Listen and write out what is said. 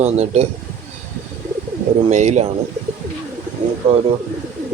വന്നിട്ട് ഒരു മെയിലാണ്. ഇനിയിപ്പോൾ ഒരു.